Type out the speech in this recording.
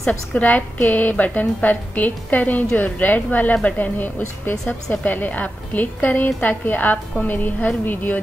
Subscribe के button पर click करें, जो रेड वाला बटन है उस पर सबसे पहले आप क्लिक करें ताकि आपको मेरी हर वीडियो।